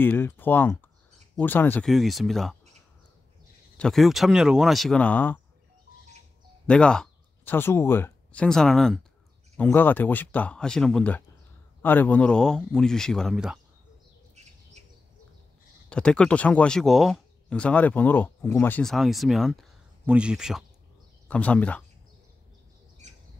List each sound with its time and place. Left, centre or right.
0.0 s speech: centre
3.7 s speech: centre
6.7 s speech: centre
14.3 s bird: right
15.9 s speech: centre